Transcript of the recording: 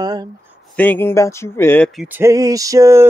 Thinking about your reputation.